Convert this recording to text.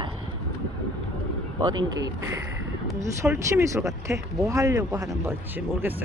Boarding gate. 무슨 설치미술 같아. 뭐 하려고 하는 건지 모르겠어요.